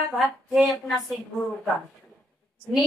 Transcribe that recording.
भक्त थे अपना शिव गुरु का।